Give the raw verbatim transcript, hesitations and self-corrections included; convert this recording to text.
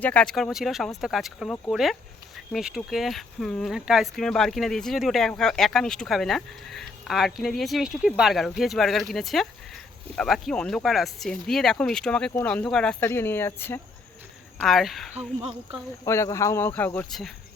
যা কাজকর্ম ছিল সমস্ত কাজকর্ম করে মিষ্টুকে একটা আইসক্রিমের বার কিনে দিয়েছি, যদি ওটা একা একা মিষ্টু খাবে না। আর কিনে দিয়েছি মিষ্টু কি বার্গারও, ভেজ বার্গার কিনেছে। বাবা কি অন্ধকার আসছে, দিয়ে দেখো মিষ্টু আমাকে কোন অন্ধকার রাস্তা দিয়ে নিয়ে যাচ্ছে। আর ওই দেখো হাউ মাউ খাও করছে।